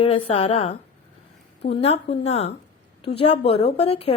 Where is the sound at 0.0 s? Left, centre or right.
Left.